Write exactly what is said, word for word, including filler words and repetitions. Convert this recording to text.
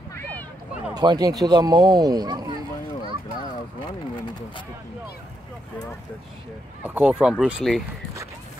Pointing to the moon. I was wondering when you're gonna freaking get off that shit. A quote from Bruce Lee.